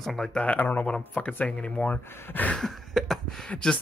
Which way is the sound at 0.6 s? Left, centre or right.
Left.